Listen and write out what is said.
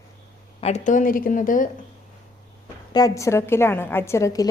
അടുത്ത് വന്നിരിക്കുന്നത് ഒരു അജ്രക്കിലാണ്. അജ്രക്കിൽ.